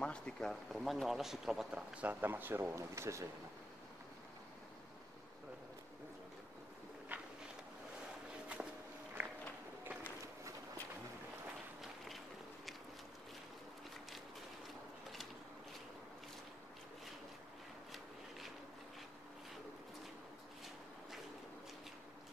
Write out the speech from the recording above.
Onomastica romagnola si trova traccia da Macerone di Cesena.